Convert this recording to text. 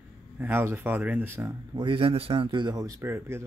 And how is the Father in the Son? Well, he's in the Son through the Holy Spirit, because the